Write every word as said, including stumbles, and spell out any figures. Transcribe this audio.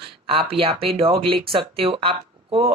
आप यहाँ पे डॉग लिख सकते हो। आपको।